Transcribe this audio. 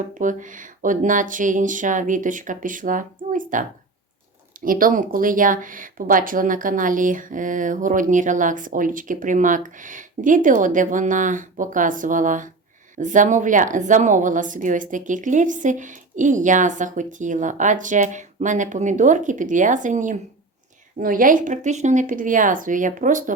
Одна чи інша віточка пішла. Ось так. І тому, коли я побачила на каналі Городній релакс Олічки Примак відео, де вона показувала, замовила собі ось такі кліпси, і я захотіла, адже в мене помідорки підв'язані, ну, я їх практично не підв'язую, я просто